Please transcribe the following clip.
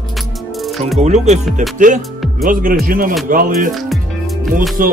Šonkauliukai sutepti, juos grąžinam atgal į mūsų.